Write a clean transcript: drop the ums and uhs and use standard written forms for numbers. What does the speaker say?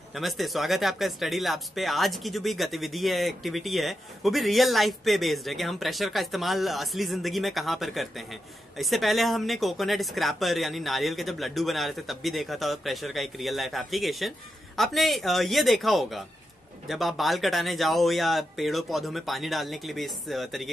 नमस्ते, स्वागत है आपका स्टडी लैब्स पे। आज की जो भी गतिविधि है, एक्टिविटी है, वो भी रियल लाइफ पे बेस्ड है कि हम प्रेशर का इस्तेमाल असली जिंदगी में कहाँ पर करते हैं। इससे पहले हमने कोकोनट स्क्रैपर यानी नारियल के जब लड्डू बना रहे थे तब भी देखा था प्रेशर का एक real life application. आपने ये देखा होगा जब आप बाल कटाने जाओ या पेड़ों पौधों में पानी डालने के लिए भी इस तरीके।